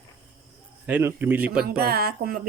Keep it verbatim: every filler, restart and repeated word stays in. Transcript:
Ayun oh, lumilipad pa. Oh. Mangga, kung